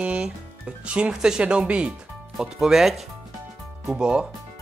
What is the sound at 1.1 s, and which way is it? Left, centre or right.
Speech, centre.